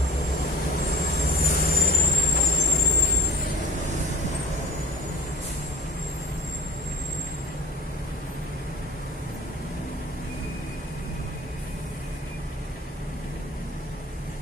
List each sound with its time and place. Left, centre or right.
1.1 s vehicle: left